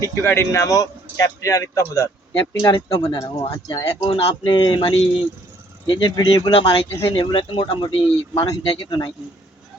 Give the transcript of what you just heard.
TikTok আইডির নামও captain Arif Tapadar. Captain Arif Tapadar. ও আচ্ছা, এখন আপনি মানে এই যে ভিডিওগুলো বানাইতেছেন এগুলো তো মোটামুটি মানুষ দেখে তো নাকি?